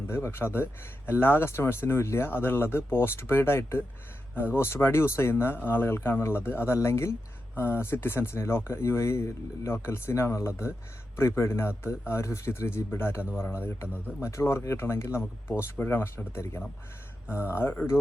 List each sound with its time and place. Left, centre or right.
0.1 s speech: left